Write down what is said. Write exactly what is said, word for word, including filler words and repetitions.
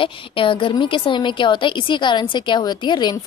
है गर्मी के समय में क्या होता है, इसी कारण से क्या होती है, रेनफॉल।